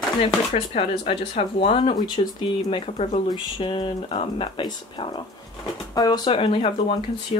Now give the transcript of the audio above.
And then for pressed powders, I just have one, which is the Makeup Revolution matte base powder. I also only have the one concealer.